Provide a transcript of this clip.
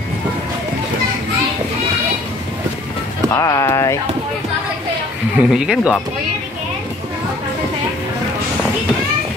Bye. You can go up.